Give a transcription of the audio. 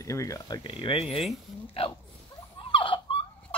Here we go. Okay, you ready? Ready? Go.